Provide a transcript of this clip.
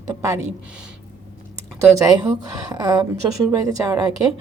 পারি। তো যাই হোক, শ্বশুরবাড়িতে যাওয়ার আগে।